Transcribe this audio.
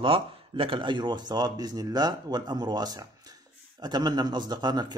الله، لك الأجر والثواب بإذن الله، والأمر واسع. أتمنى من أصدقائنا.